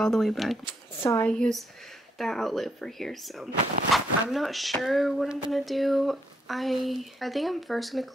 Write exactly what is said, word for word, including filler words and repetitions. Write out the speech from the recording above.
All the way back. So I use that outlet for here. So I'm not sure what I'm gonna do. I I think I'm first gonna